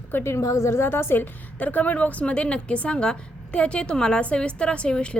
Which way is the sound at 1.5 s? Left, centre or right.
Left.